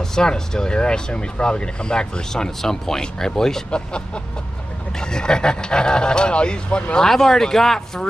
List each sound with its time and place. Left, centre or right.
0.0 s speech: centre
3.7 s speech: left
7.0 s speech: centre